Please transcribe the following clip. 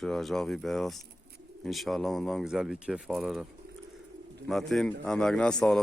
Uçuracak bir beyaz. İnşallah ondan güzel bir keyif alırız. Metin, emeğine sağlık.